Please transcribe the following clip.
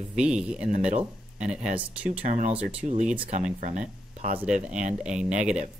V in the middle, and it has two terminals or two leads coming from it, positive and a negative.